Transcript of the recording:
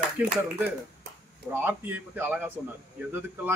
Hakeem sir வந்து ஒரு RTI பத்தி அழகா சொன்னார். எதுக்கெல்லாம்.